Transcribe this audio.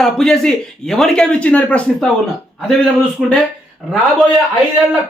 అప్పు చేసి ఎవరికేమి ఇచ్చిందని ప్రశ్నిస్తా ఉన్నా. అదేవిధంగా చూసుకుంటే రాబోయే 5 ఏళ్ల